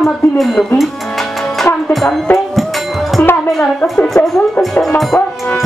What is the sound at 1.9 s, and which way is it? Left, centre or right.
Music, centre.